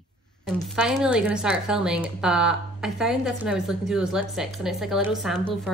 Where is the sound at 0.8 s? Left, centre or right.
Centre.